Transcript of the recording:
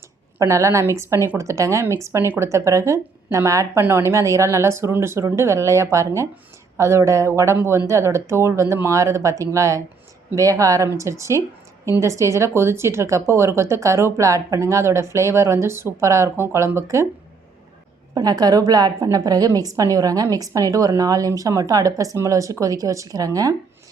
இப்போ நல்லா நான் மிக்ஸ் பண்ணி கொடுத்துட்டேங்க. மிக்ஸ் பண்ணி கொடுத்த பிறகு நம்ம ஆட் பண்ண உடனே அந்த இறால் நல்லா சுருண்டு சுருண்டு வெள்ளையாக பாருங்கள், அதோட உடம்பு வந்து அதோட தோல் வந்து மாறுது பார்த்தீங்களா, வேக ஆரம்பிச்சிருச்சு. இந்த ஸ்டேஜில் கொதிச்சிட்ருக்கப்போ ஒரு கொத்து கருவேப்பிலை ஆட் பண்ணுங்கள். அதோடய ஃப்ளேவர் வந்து சூப்பராக இருக்கும் குழம்புக்கு. இப்போ நான் கருவேப்பிலை ஆட் பண்ண பிறகு மிக்ஸ் பண்ணி விட்றேங்க. மிக்ஸ் பண்ணிவிட்டு ஒரு 4 நிமிஷம் மட்டும் அடுப்பை சிம்மில் வச்சு கொதிக்க வச்சுக்கிறேங்க.